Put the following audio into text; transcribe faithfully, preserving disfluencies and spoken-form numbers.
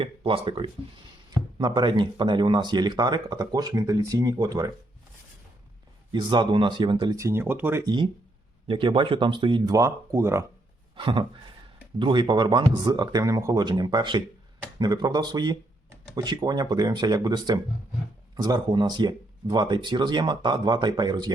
Пластикові. На передній панелі у нас є ліхтарик, а також вентиляційні отвори. І ззаду у нас є вентиляційні отвори і, як я бачу, там стоїть два кулера. Другий павербанк з активним охолодженням. Перший не виправдав свої очікування, подивимося, як буде з цим. Зверху у нас є два Type-C роз'єма та два Type-A роз'єма.